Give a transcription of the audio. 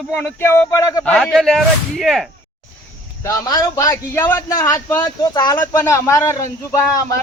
Phone જ કેવો પડે કે ભાઈ. હા તે લેરો છીએ. તમારો ભાગી જાવત ના હાથ પર તો ચાલત, પણ અમારા રંજુભા અમારા.